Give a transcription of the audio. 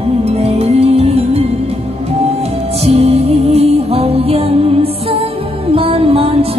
你。自豪人生漫漫長。